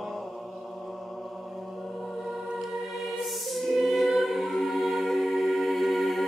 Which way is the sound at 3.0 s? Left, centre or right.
Centre.